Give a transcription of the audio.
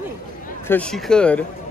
Because she could.